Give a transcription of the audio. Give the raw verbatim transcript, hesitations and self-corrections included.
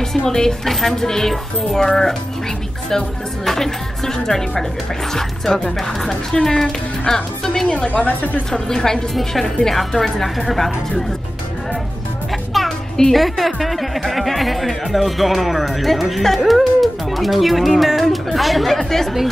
Every single day, three times a day for three weeks though with the solution. Solution's already part of your price too. So okay. Like breakfast, lunch, dinner, um, swimming and like all that stuff is totally fine. Just make sure to clean it afterwards and after her bath too. Yeah. I know what's going on around here, don't you? Ooh, I know cute, Nina. I like this.